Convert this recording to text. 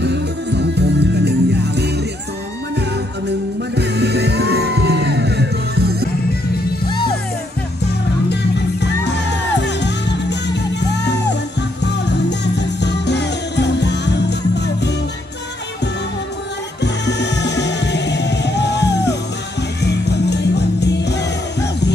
สองคมกับหนึ่งยาวเรียกสองมะนาวกับหนึ่งมะนาว